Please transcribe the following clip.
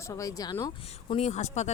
সবাই জানো, উনি হাসপাতাল।